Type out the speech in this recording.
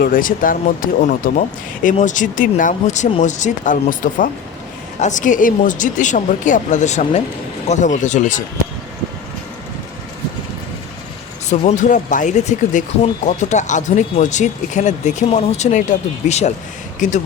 রয়েছে তার মধ্যে অন্যতম। এই মসজিদটির নাম হচ্ছে মসজিদ আল মুস্তফা। আজকে এই মসজিদটি সম্পর্কে আপনাদের সামনে কথা বলতে চলেছি। সো বন্ধুরা, বাইরে থেকে দেখুন কতটা আধুনিক মসজিদ। এখানে দেখে মনে হচ্ছে না এটা তো বিশাল, কিন্তু।